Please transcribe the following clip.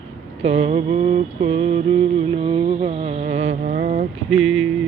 তব করুণ আখি।